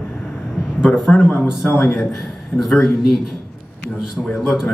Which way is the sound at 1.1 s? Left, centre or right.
Left.